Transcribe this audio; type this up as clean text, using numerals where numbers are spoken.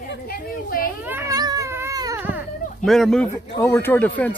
Better move over toward the fence.